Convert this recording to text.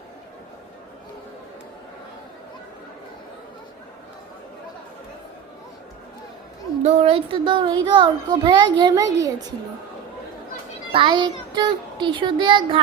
দৌড়াইতে দৌড়াইতে অর্ক ভাইয়া ঘেমে গিয়েছিল, তাই একটু টিস্যু দিয়ে।